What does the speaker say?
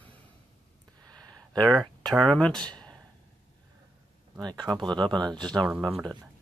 Their tournament, I crumpled it up and I just now remembered it.